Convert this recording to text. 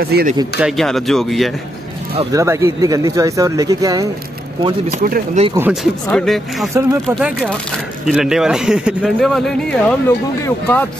ये देखिए चाय की हालत जो हो गई है। अब्दुल्ला भाई की इतनी गंदी चॉइस है और लेके क्या आए? कौन सी बिस्कुट है? मतलब ये कौन सी बिस्कुट है? असल में पता है क्या, ये लंडे वाले। लंडे वाले नहीं है, हम लोगों की औकात।